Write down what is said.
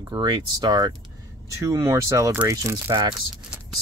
Great start. Two more Celebrations packs.